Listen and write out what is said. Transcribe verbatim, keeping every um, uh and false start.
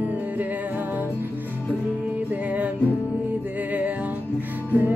In, breathe in, breathe in.